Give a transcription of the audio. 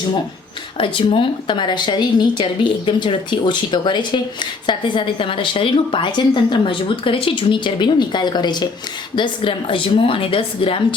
અજમો તમારા શરીરની ચરબી એકદમ ઝડપથી ઓછી તો કરે છે, સાથે સાથે તમારા શરીરનું પાચન તંત્ર મજબૂત કરે છે, જૂની ચરબીનો નિકાલ કરે છે. 10 ગ્રામ અજમો અને 10 ગ્રામ.